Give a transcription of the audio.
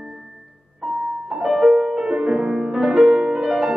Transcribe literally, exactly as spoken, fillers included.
(no speech)